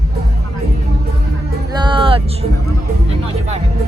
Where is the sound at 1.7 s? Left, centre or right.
Centre.